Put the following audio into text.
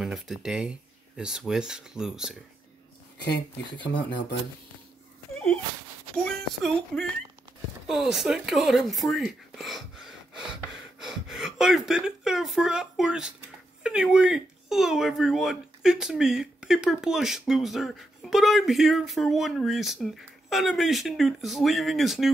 Of the day is with Loser. Okay, you could come out now, bud. Please help me. Oh, thank God I'm free. I've been in there for hours. Anyway, hello everyone. It's me, Paper Plush Loser. But I'm here for one reason. Animation Dude is leaving his new